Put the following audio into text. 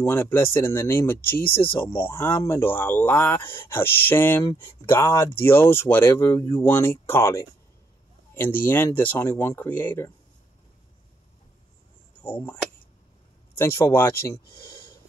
You want to bless it in the name of Jesus or Muhammad or Allah, Hashem, God, Dios, whatever you want to call it. In the end, there's only one creator. Oh my. Thanks for watching.